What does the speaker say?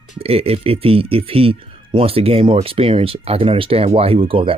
If he wants to gain more experience, I can understand why he would go that